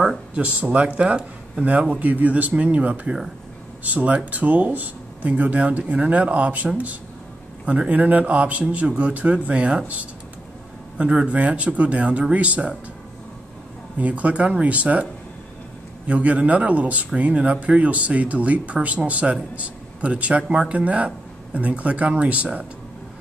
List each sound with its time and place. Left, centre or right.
0.3 s speech: right
13.9 s speech: right
16.1 s speech: right